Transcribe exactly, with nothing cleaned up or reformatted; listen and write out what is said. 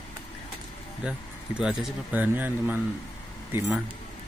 Udah gitu aja sih bahannya, cuman timah.